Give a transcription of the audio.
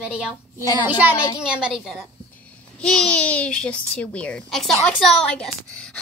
Video. Yeah. We tried making him, but he didn't. He's just too weird. XOXO, I guess.